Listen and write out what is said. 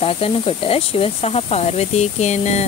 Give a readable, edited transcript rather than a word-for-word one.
කතා කරනකොට ශිව සහ පාර්වතී කියන